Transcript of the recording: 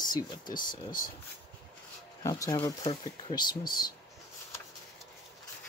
See what this says. How to have a perfect Christmas.